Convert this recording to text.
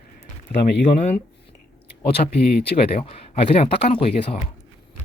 그 다음에 이거는 어차피 찍어야 돼요. 아, 그냥 닦아놓고 얘기해서.